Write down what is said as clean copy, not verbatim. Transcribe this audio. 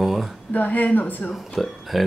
The hair not so. The hair.